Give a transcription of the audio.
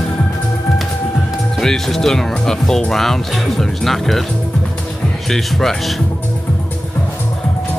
So he's just done a full round, so he's knackered. She's fresh.